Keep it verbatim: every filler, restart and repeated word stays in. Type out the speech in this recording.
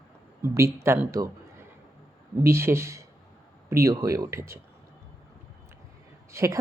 বৃত্তান্ত বিশেষ প্রিয় হয়ে উঠেছে। সেখান।